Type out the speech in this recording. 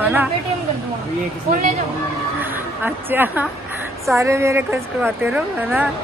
है ना? पेटीएम कर दूंगा। अच्छा, सारे मेरे खर्च करवाते रहो, है ना।